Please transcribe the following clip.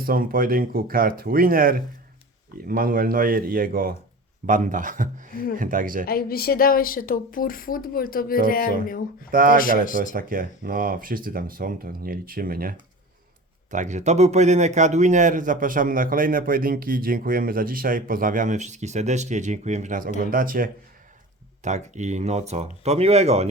Są pojedynku Card Winner, Manuel Neuer i jego banda. Także A jakby się dało jeszcze tą Pure Football, to by Real To co? miał. Też Tak, ale to jest takie, no wszyscy tam są, to nie liczymy, nie? Także to był pojedynek Card Winner. Zapraszamy na kolejne pojedynki. Dziękujemy za dzisiaj. Pozdrawiamy wszystkich serdecznie. Dziękujemy, że nas oglądacie. Tak i no co, to miłego, nie?